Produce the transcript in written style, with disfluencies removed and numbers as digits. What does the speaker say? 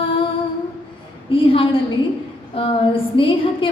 ಈ ಹಾಡಲ್ಲಿ ಸ್ನೇಹಕ್ಕೆ.